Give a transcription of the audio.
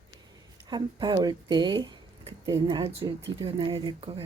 한파 올 때 그때는 아주 들여놔야 될 것 같아요.